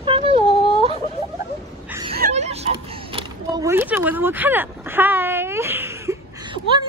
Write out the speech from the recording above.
Hello，我就是我一直我看着嗨，我。